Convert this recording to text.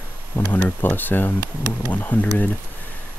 100 plus m over 100.